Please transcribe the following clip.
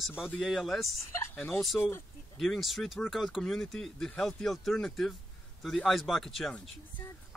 About the ALS and also giving street workout community the healthy alternative to the ice bucket challenge.